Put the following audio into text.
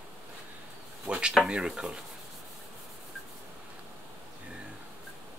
Watch the miracle. Yeah.